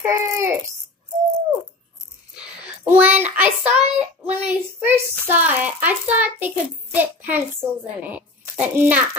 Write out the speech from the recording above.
Purse. Ooh. When I first saw it, I thought they could fit pencils in it, but nah.